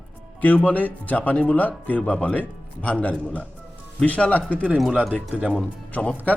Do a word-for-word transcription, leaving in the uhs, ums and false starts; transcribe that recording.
কেউ বলে জাপানি মূলা, কেউ বা বলে ভান্ডারি মূলা। বিশাল আকৃতির এই মূলা দেখতে যেমন চমৎকার।